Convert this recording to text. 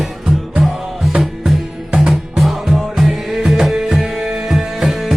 আমারে।